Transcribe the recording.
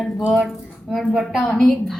আমার বরটা অনেক।